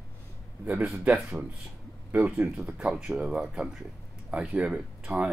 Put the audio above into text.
There is a deference built into the culture of our country. I hear it time.